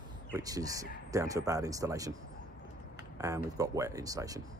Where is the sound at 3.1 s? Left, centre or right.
Centre.